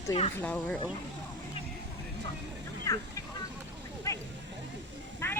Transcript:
Ito yung flower, oh.